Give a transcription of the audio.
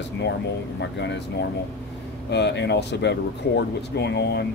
Normal, or my gun as normal, and also be able to record what's going on.